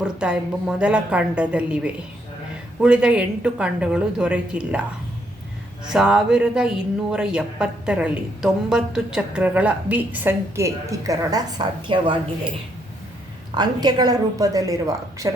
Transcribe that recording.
ಎಂಬ ಮೊದಲ ಕಾಂಡದಲ್ಲಿವೆ. ಉಳಿದ 8 ಕಾಂಡಗಳು ದೊರೆತಿಲ್ಲ. 1270ರಲ್ಲಿ 90 ಚಕ್ರಗಳ ವಿಸಂಕೇತೀಕರಣ ಸಾಧ್ಯವಾಗಿದೆ. ಅಂಕೆಗಳ ರೂಪದಲ್ಲಿರುವ ಅಕ್ಷರ.